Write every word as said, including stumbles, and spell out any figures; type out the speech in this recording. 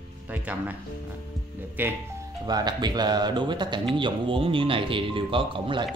Tay cầm này đẹp ken. Và đặc biệt là đối với tất cả những dòng u bốn như này thì đều có cổng line.